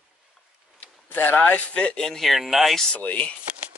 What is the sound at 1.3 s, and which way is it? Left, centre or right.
Speech, left.